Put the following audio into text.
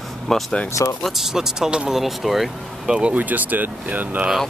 Mustang. So let's tell them a little story about what we just did in.